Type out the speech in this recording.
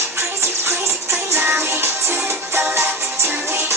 Crazy, crazy, crazy. Turn me to the left, turn me.